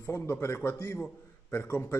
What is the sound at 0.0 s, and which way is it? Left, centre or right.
A man's voice, left.